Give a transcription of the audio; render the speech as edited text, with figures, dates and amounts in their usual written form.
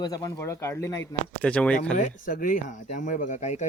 दिवस आपण फळं काढली नाहीत ना, त्याच्यामुळे खाली सगळी, हा, त्यामुळे बघा काही काही.